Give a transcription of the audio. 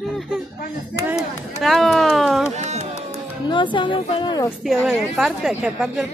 ¡Bravo! No sé dónde fueron los tíos. Bueno, parte del.